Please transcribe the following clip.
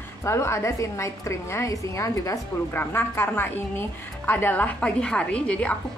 Lalu ada si night creamnya, isinya juga 10 gram. Nah, karena ini adalah pagi hari, jadi aku